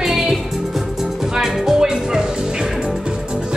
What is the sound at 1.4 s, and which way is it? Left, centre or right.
Music, centre.